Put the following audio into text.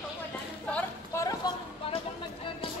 Para bang naggagamit.